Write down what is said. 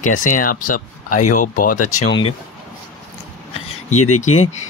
कैसे हैं आप सब? I hope बहुत अच्छे होंगे। ये देखिए,